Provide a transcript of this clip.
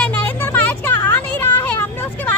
नरेंद्र मायज का आ नहीं रहा है। हमने उसके।